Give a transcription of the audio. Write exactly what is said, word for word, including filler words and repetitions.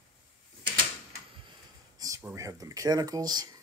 This is where we have the mechanicals.